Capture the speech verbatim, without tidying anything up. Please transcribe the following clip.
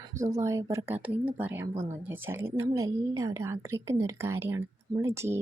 വറഹ്മത്തുള്ളാഹി വബറകാതുഹു. ഇന്ന് പറയാൻ പോകുന്നതെന്ന് വെച്ചാൽ നമ്മളെല്ലാവരും ആഗ്രഹിക്കുന്ന ഒരു കാര്യമാണ് നമ്മുടെ ജീവി.